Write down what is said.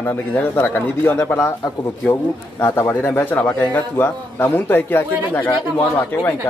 Na kinya Tharaka Nithi yonthe bara akuthukia ugu, na atabarire mbeca na bakaingatua, na muntu aikira akimenyaga i mwana wake wenka.